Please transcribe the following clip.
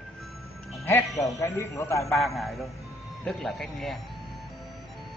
Ông hét rồi cái biết lỗ tai 3 ngày luôn, tức là cái nghe.